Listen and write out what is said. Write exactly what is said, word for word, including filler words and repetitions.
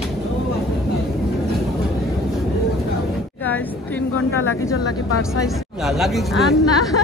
Guys, তিন ঘন্টা লাগি জল লাগি পার্স আইছে। না।